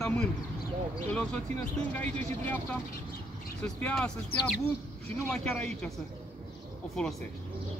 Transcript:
Mână. În loc să o țină stânga aici și dreapta, să stea, să stea, bun, și numai chiar aici să o folosești.